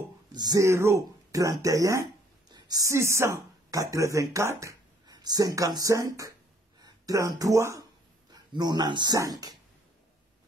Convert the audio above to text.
031 684 55 33 95.